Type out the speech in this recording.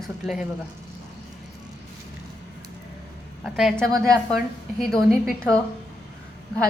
सुटलं हे बघा. आता याच्यामध्ये आपण ही दोन्ही पिठं घाल.